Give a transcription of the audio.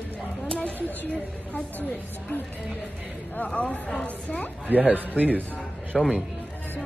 When I teach you how to speak en français? Yes, please. Show me.